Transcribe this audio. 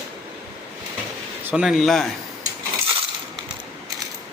சொன்னேன்ல.